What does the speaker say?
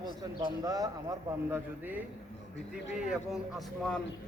বলছেন, বান্দা, আমার বান্দা যদি পৃথিবী এবং আসমান।